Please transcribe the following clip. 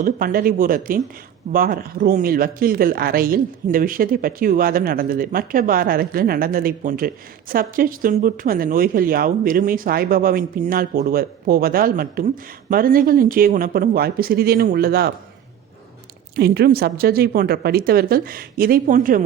பண்டரிபுரத்தின் பார் ரூமில் வக்கீல்கள் அறையில் இந்த விஷயத்தை பற்றி விவாதம் நடந்தது. மற்ற பார் அறைகளில் நடந்ததைப் போன்று சப்ஜட்ஜ் துன்புற்று வந்த நோய்கள் யாவும் வெறுமே சாய்பாபாவின் பின்னால் போவதால் மட்டும் மருந்துகள் இன்றியே குணப்படும் வாய்ப்பு சிறிதேனும் உள்ளதா என்றும், சப்ஜட்ஜை போன்ற படித்தவர்கள் இதை போன்ற